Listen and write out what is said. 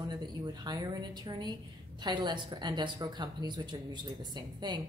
That you would hire an attorney. Title escrow and escrow companies, which are usually the same thing.